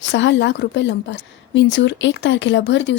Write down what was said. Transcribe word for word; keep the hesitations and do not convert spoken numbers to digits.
सहा लाख रुपये लंपास. विंचूर एक तारखेला भर दिवसा.